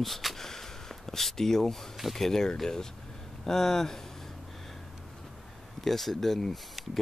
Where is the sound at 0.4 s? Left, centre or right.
Centre.